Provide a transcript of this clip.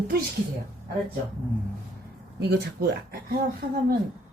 오픈시키세요. 알았죠? 이거 자꾸 하면.